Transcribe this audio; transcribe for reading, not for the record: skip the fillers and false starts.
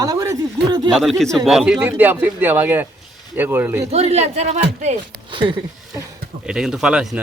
বাদল কিছু বল। ফিফ দিয়াম আগে এ করে লই। এটা কিন্তু ফালাইস না।